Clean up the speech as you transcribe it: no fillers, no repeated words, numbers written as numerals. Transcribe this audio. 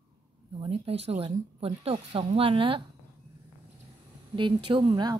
วันนี้ไปสวนฝนตก2 วันแล้ว ดินชุ่มแล้ว